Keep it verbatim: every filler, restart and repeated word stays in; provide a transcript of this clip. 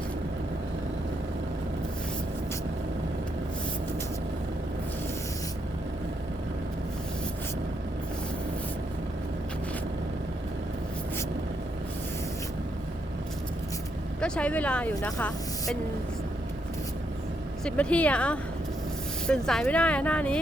ก็ใช้เวลาอยู่นะคะ เป็น สิบนาทีอะตื่นสายไม่ได้อะหน้านี้